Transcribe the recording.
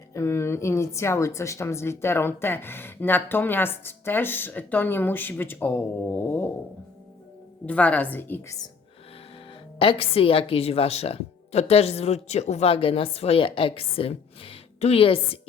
Inicjały, coś tam z literą T. Natomiast też to nie musi być o dwa razy X. Eksy jakieś wasze. To też zwróćcie uwagę na swoje eksy. Tu jest.